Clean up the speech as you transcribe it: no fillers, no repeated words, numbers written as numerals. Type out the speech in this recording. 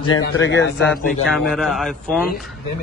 Gentraga задний kamera iPhone.